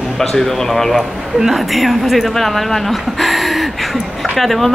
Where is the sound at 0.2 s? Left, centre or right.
Centre.